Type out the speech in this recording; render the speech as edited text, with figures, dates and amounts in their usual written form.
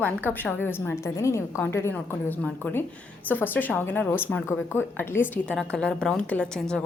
1 cup ಶಾವಿಗೆ use ಮಾಡ್ತಾಯಿದ್ದೀನಿ. ನೀವು ಕ್ವಾಂಟಿಟಿ ನೋಡ್ಕೊಂಡು ಯೂಸ್ ಮಾಡ್ಕೊಳ್ಳಿ. ಸೊ ಫಸ್ಟು ಶಾವಿಗೆನ ರೋಸ್ಟ್ ಮಾಡ್ಕೋಬೇಕು. ಅಟ್ಲೀಸ್ಟ್ ಈ ಥರ colour, brown colour change ಆಗೋ.